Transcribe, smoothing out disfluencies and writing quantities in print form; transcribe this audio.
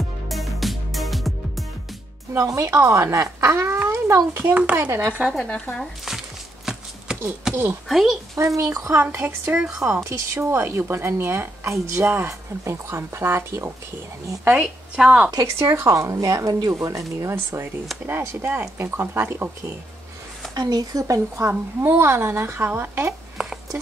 น้องไม่อ่อนอ่ะอ้ายน้องเข้มไปเดี๋ยวนะคะเดี๋ยวนะคะ อีเฮ้ย มันมีความ texture ของทิชชู่อยู่บนอันเนี้ยไอจ้ามันเป็นความพลาดที่โอเคนะเนี่ย เอ้ย ชอบ texture ของเนี้ยมันอยู่บนอันนี้แล้วมันสวยดีใช้ได้ใช้ได้ เป็นความพลาดที่โอเค อันนี้คือเป็นความมั่วแล้วนะคะว่า เอ๊ะ จะ